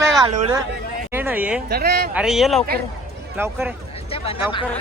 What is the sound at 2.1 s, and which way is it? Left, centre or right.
A woman's voice, centre.